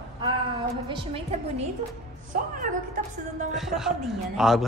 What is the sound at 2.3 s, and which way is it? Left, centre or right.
Speech, right.